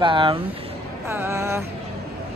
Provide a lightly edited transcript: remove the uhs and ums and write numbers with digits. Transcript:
Bam.